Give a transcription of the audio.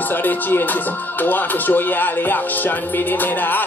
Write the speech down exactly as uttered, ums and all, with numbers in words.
So the changes. I want to show you all the action, me the.